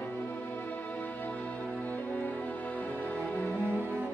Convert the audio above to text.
(no speech)